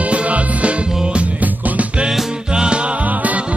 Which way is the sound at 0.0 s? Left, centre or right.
Right.